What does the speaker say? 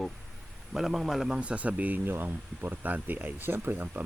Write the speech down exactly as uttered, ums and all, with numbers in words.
Malamang malamang sasabihin nyo ang importante ay siyempre ang